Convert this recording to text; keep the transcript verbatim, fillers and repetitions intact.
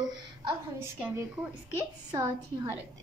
अब हम इस कैमरे को इसके साथ यहाँ रख दें।